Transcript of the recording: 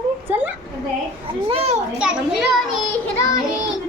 चला. हिरोनी हिरोनी.